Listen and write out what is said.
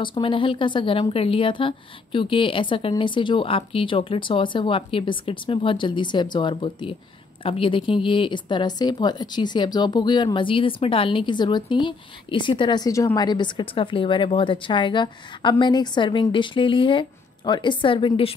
उसको मैंने हल्का सा गर्म कर लिया था, क्योंकि ऐसा करने से जो आपकी चॉकलेट सॉस है वो आपके बिस्किट्स में बहुत जल्दी से एब्जॉर्ब होती है। अब ये देखें, ये इस तरह से बहुत अच्छी से एब्जॉर्ब हो गई और मज़ीद इसमें डालने की ज़रूरत नहीं है। इसी तरह से जो हमारे बिस्किट्स का फ्लेवर है बहुत अच्छा आएगा। अब मैंने एक सर्विंग डिश ले ली है और इस सर्विंग डिश